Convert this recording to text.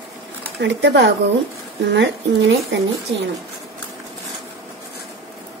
അടുത്ത ഭാഗവും നമ്മൾ ഇങ്ങനെ തന്നെ ചെയ്യണം.